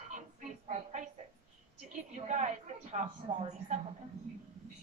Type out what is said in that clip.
Increase our prices to give you guys the top quality supplements.